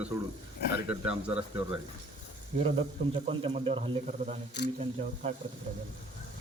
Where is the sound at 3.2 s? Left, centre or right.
Centre.